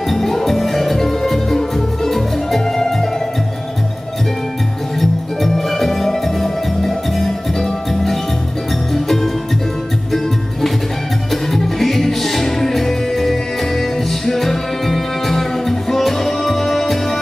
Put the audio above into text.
You should.